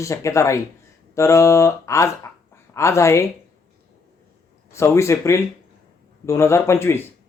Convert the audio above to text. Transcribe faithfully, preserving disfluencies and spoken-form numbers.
शक्यता राहील. तर अ, आज आज आहे सव्वीस एप्रिल दोन हजार पंचवीस.